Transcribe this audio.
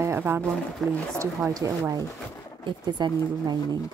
Around one of the balloons to hide it away, if there's any remaining.